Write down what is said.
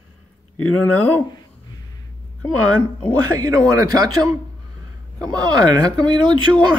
You don't know? Come on. What? You don't want to touch them? Come on. How come you don't chew on?